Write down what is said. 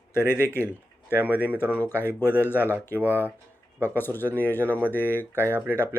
तरी देखील त्यामध्ये मित्रांनो काही बदल झाला किंवा बकासूरच्या नियोजनामध्ये काही अपडेट आपल्या.